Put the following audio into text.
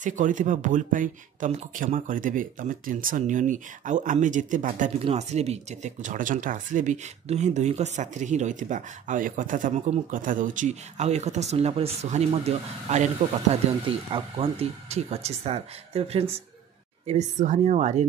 ସେ କରିଥିବା ଭୁଲ ପାଇଁ ତୁମକୁ କ୍ଷମା କରିଦେବେ, ତୁମେ ଟେନସନ୍ ନିଅନି। ଆଉ ଆମେ ଯେତେ ବାଧାବିଘ୍ନ ଆସିଲେ ବି, ଯେତେ ଝଡ଼ଝଣ୍ଟା ଆସିଲେ ବି ଦୁହେଁ ଦୁହିଁଙ୍କ ସାଥିରେ ହିଁ ରହିଥିବା, ଆଉ ଏକଥା ତୁମକୁ ମୁଁ କଥା ଦେଉଛି। ଆଉ ଏକଥା ଶୁଣିଲା ପରେ ସୁହାନୀ ମଧ୍ୟ ଆର୍ୟନକୁ କଥା ଦିଅନ୍ତି ଆଉ କୁହନ୍ତି, ଠିକ୍ ଅଛି ସାର୍। ତେବେ ଫ୍ରେଣ୍ଡସ୍, ଏବେ ସୁହାନୀ ଆଉ ଆର୍ୟନ।